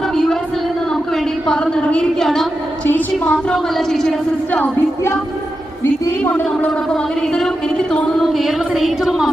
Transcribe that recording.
യുഎസിൽ നിന്ന് നമുക്ക് വേണ്ടി പറന്നിറങ്ങിയിരിക്കുകയാണ്. ചേച്ചി മാത്രവുമല്ല, ചേച്ചിയുടെ സിസ്റ്റർ വിദ്യയും ഉണ്ട് നമ്മളോടൊപ്പം. അങ്ങനെ ഇതൊരു, എനിക്ക് തോന്നുന്നു, കേരളത്തിലെ ഏറ്റവും